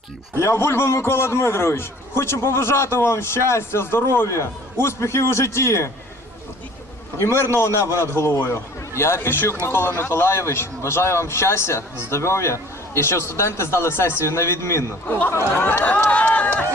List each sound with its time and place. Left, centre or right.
0.4 s a man's voice: left
7.2 s a man's voice: left
15.0 s speech: left
15.3 s a man's voice: left